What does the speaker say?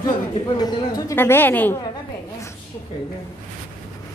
Va bene. Va bene. Ok, dai.